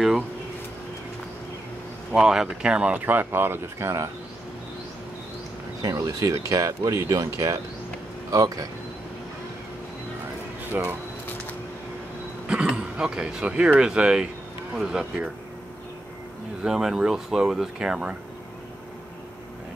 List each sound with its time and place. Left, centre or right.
2.1 s speech: centre
2.9 s speech: right
5.8 s speech: right
10.7 s speech: right
12.4 s speech: centre
16.6 s speech: centre